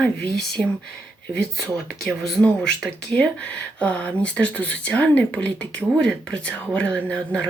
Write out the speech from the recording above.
8%. Знову ж таки, Міністерство соціальної політики, уряд про це говорили неодноразово.